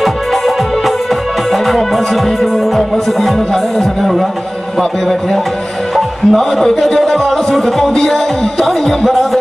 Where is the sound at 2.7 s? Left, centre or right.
Centre.